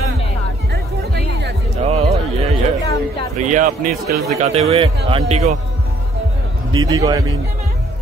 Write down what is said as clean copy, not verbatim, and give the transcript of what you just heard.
ये प्रिया अपनी स्किल्स दिखाते हुए आंटी को, दीदी को, I mean.